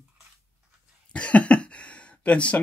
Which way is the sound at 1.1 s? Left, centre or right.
Centre.